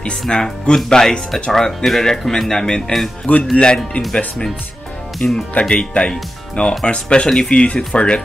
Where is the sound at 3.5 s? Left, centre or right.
Left.